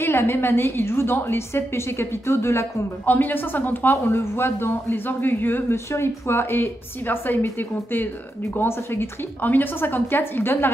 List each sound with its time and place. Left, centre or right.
0.0 s a woman's voice: left
3.1 s a woman's voice: left
5.9 s a woman's voice: left